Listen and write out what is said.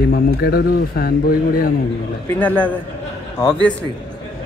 ഈ മമ്മൂക്കയുടെ ഒരു ഫാൻ ബോയ് കൂടിയാന്ന് തോന്നുന്നു അല്ലേ? പിന്നല്ലാതെ, ഓബ്വിയസ്ലി.